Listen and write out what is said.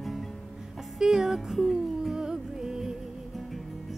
I feel a cool breeze.